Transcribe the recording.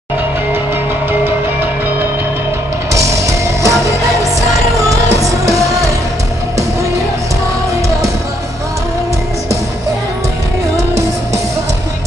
How can I decide what's right when you're clouding up my mind? And when you lose fucking.